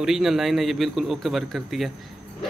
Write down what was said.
Original line है, ये बिल्कुल ओके वर्क करती है।